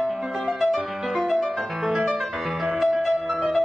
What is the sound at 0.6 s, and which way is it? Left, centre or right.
Music, centre.